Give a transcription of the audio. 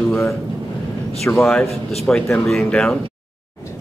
Survive despite them being down.